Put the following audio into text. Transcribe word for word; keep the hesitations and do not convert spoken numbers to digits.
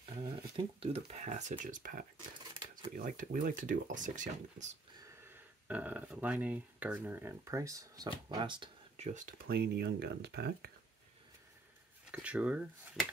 Uh, I think we'll do the Passages pack, because we like to, we like to do all six Young Guns. Uh, Laine, Gardner, and Price. So last just plain Young Guns pack. Couture,